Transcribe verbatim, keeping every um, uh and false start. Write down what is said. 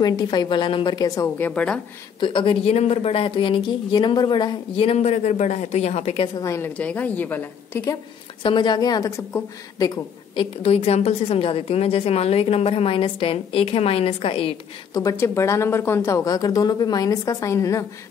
Twenty five वाला number कैसा हो गया, बड़ा। तो अगर ये नंबर बड़ा है तो यानी कि ये नंबर बड़ा है, ये नंबर अगर बड़ा है तो यहाँ पे कैसा साइन लग जाएगा, ये वाला। ठीक है, समझ आ गया यहाँ तक सबको। देखो एक दो एग्जाम्पल से समझा देती हूँ मैं। जैसे मान लो एक नंबर है माइनस टेन, एक है माइनस का एट, तो बच्चे बड़ा नंबर कौन सा होगा, अगर दोनों पे माइनस का साइन है ना।